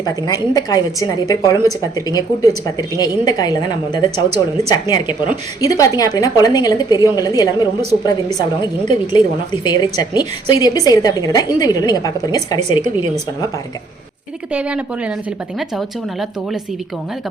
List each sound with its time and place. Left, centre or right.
0.0 s a woman's voice: centre
14.5 s speech: centre